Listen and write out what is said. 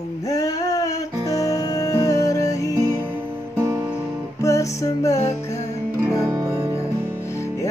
Bunga terakhir persembahkan kepada.